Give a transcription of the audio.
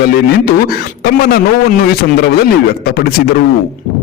ನಿಂತು ತಮ್ಮನ ನೋವನ್ನು ಈ ಸಂದರ್ಭದಲ್ಲಿ ವ್ಯಕ್ತಪಡಿಸಿದರು.